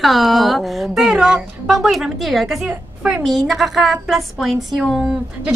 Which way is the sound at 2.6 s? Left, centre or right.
Centre.